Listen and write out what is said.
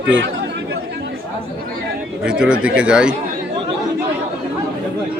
একটু ভিতরের দিকে যাই।